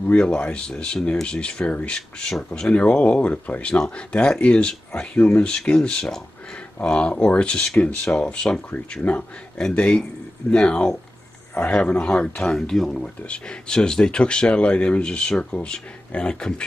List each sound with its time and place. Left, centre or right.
0.0 s speech: left
2.7 s speech: left; by 13.0 s centre
13.2 s speech: left